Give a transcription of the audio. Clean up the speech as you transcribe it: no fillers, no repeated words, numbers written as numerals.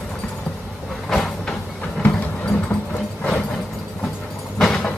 (no speech)